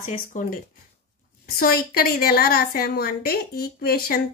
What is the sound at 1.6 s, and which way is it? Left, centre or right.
A woman's voice, left.